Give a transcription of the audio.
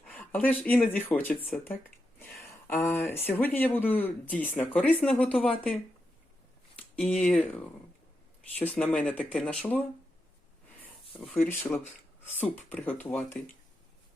Але ж іноді хочеться, так? А сьогодні я буду дійсно корисно готувати. І щось на мене таке нашло. Вирішила б суп приготувати.